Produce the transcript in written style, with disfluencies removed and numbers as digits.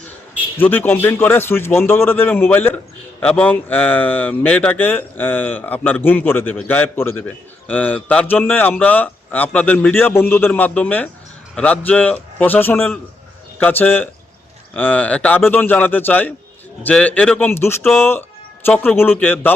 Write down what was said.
যদি কমপ্লেন করে, সুইচ বন্ধ করে দেবে মোবাইলের এবং মেয়েটাকে আপনার গুম করে দেবে, গায়েব করে দেবে। তার জন্যে আমরা আপনাদের মিডিয়া বন্ধুদের মাধ্যমে রাজ্য প্রশাসনের কাছে একটা আবেদন জানাতে চাই যে এরকম দুষ্ট চক্রগুলোকে।